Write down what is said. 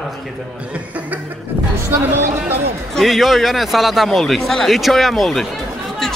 Usta, nima oldik, tamom. Yo'q, yana salat ham oldik. Choy ham oldik.